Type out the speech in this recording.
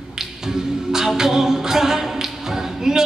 I won't cry. No.